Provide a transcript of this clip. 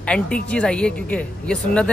Antique चीज़ आई है क्योंकि ये सुन्नत।